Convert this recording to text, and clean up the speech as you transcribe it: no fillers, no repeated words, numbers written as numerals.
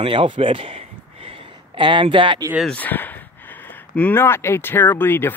On the alphabet. And that is not a terribly